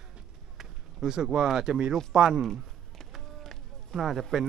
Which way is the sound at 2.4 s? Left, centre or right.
Centre.